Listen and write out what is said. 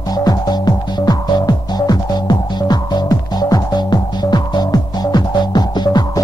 (no speech)